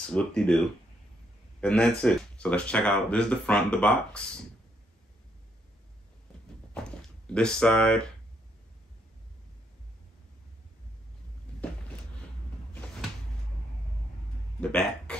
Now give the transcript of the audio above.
Whoop-de-doo. And that's it. So let's check out, this is the front of the box. This side. The back.